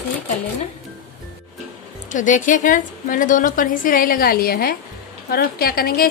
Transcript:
ही कर लेना। तो देखिए फ्रेंड्स, मैंने दोनों पर ही सिलाई लगा लिया है। और अब क्या करेंगे,